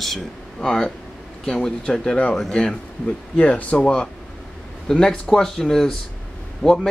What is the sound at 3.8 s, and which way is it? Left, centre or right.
Speech, centre.